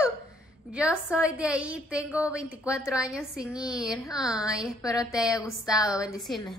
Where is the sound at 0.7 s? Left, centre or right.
Centre.